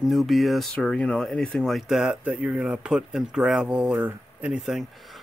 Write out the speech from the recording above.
Nubius or, you know, anything like that that you're going to put in gravel or anything.